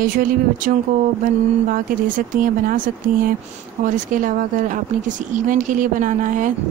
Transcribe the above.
Casually भी बच्चों को बनवा के दे सकती हैं, बना सकती हैं। और इसके अलावा अगर आपने किसी इवेंट के लिए बनाना है।